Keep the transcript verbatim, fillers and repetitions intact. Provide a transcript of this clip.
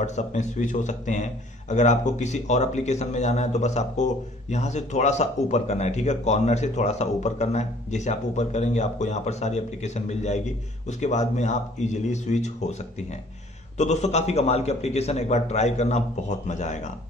WhatsApp में switch हो सकते हैं। अगर आपको किसी और एप्लीकेशन में जाना है तो बस आपको यहाँ से थोड़ा सा ऊपर करना है, ठीक है, कॉर्नर से थोड़ा सा ऊपर करना है। जैसे आप ऊपर करेंगे आपको यहाँ पर सारी एप्लीकेशन मिल जाएगी, उसके बाद में आप इजीली स्विच हो सकती हैं। तो दोस्तों काफ़ी कमाल की एप्लीकेशन, एक बार ट्राई करना, बहुत मजा आएगा।